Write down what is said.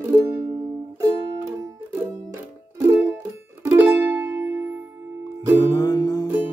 (no speech)